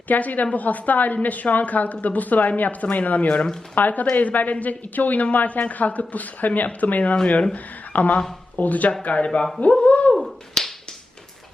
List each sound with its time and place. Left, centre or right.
0.1 s a woman's voice: left
8.9 s speech: left
9.8 s a sound: left
10.2 s finger snapping: centre